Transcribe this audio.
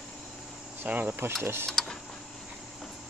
So I don't have to push this.